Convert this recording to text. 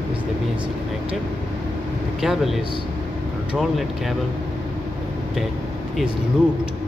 Is the BNC connector. The cable is ControlNet cable that is looped